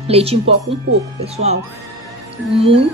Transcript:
Leite em pó com coco, pessoal. Muito.